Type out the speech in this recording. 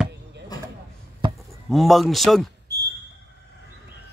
Mừng xuân.